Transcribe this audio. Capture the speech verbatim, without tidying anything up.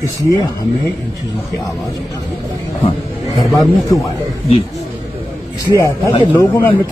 इसलिए हमें इन चीजों की आवाज उठानी पड़ेगी। हाँ। दरबार मूव क्यों आया? जी। इसलिए आया था कि लोगों में।